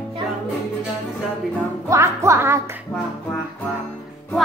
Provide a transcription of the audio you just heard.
Siyang dito na sabi ng Quack, quack. Quack, quack, quack.